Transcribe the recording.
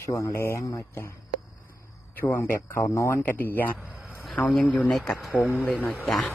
ช่วงแลงเนาะจ้ะ ช่วงแบบเขานอนก็ดีอย่าง เฮายังอยู่ในกระทงเลยเนาะจ้ะ